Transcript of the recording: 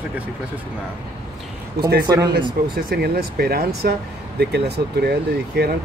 Que sí fue asesinada. ¿Ustedes tenían la esperanza de que las autoridades le dijeran?